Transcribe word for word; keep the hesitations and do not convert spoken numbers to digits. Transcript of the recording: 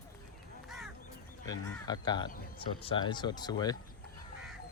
เป็นอากาศสดใสสดสวย